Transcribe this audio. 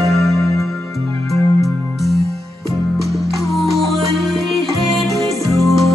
Thôi hết rồi.